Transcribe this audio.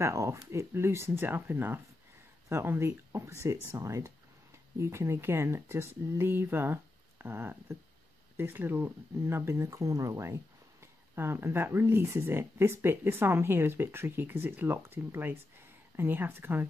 That off, it loosens it up enough that on the opposite side you can again just lever this little nub in the corner away, and that releases it. This arm here is a bit tricky because it's locked in place and you have to kind of